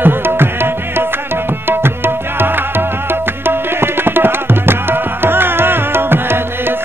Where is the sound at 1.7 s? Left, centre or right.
Right.